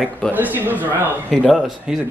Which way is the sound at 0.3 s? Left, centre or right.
Right.